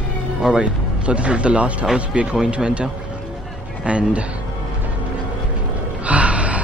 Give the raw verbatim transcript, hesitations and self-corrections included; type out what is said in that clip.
Alright, so this is the last house we are going to enter, and.